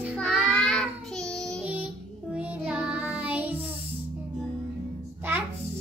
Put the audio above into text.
Happy realize. That's.